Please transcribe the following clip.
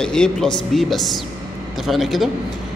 A plus B بس. اتفقنا كده؟